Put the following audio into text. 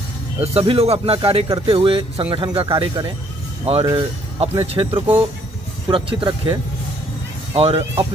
सभी लोग अपना कार्य करते हुए संगठन का कार्य करें और अपने क्षेत्र को सुरक्षित रखें और अपने।